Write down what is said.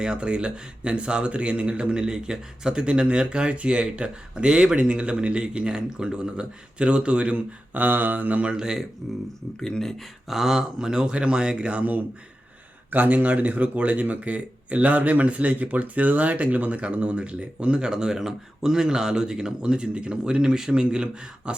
യാത്രയിൽ ഞാൻ സാവിത്രിയെ നിങ്ങളുടെ മുന്നിലേക്ക് സത്യത്തിന്റെ നേർക്കാഴ്ചയായിട്ട് അതേപടി നിങ്ങളുടെ മുന്നിലേക്ക് ഞാൻ കൊണ്ടുവന്നത്. ചെറുവത്തൂരും നമ്മളുടെ പിന്നെ ആ മനോഹരമായ ഗ്രാമവും കാഞ്ഞങ്ങാട് നെഹ്റു കോളേജുമൊക്കെ എല്ലാവരുടെയും മനസ്സിലേക്ക് ഇപ്പോൾ ചെറുതായിട്ടെങ്കിലും ഒന്ന് കടന്നു വന്നിട്ടില്ലേ? ഒന്ന് കടന്നു വരണം, ഒന്ന് നിങ്ങൾ ആലോചിക്കണം, ഒന്ന് ചിന്തിക്കണം. ഒരു നിമിഷമെങ്കിലും ആ.